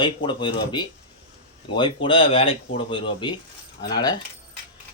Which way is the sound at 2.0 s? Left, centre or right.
Left.